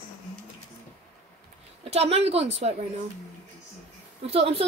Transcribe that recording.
I'm not even going sweat right now. I'm still.